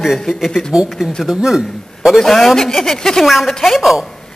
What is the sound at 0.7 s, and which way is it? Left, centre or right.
Speech, right.